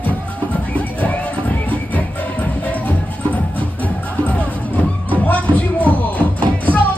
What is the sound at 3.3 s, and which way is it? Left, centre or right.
Music, left.